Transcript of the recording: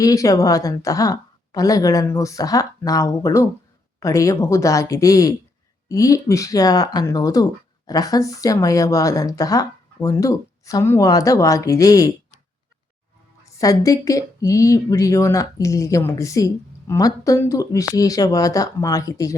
ವಿಶೇಷವಾದಂತಹ ಫಲಗಳನ್ನು ಸಹ ನಾವುಗಳು ಪಡೆಯಬಹುದಾಗಿದೆ. ಈ ವಿಷಯ ಅನ್ನೋದು ರಹಸ್ಯಮಯವಾದಂತಹ ಒಂದು ಸಂವಾದವಾಗಿದೆ. ಸದ್ಯಕ್ಕೆ ಈ ವಿಡಿಯೋನ ಇಲ್ಲಿಗೆ ಮುಗಿಸಿ ಮತ್ತೊಂದು ವಿಶೇಷವಾದ ಮಾಹಿತಿ.